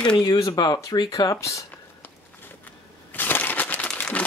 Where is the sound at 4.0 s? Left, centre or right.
Centre.